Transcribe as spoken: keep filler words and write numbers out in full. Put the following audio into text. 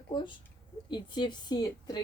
Також. І ці всі три.